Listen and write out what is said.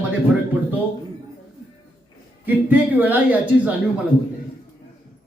मध्ये फरक पडतो. कित्येक वेळा याची जाणीव मला होते.